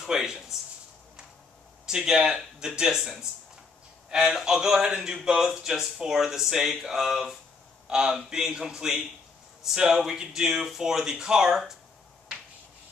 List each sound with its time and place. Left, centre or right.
0.0 s speech: centre
1.9 s speech: centre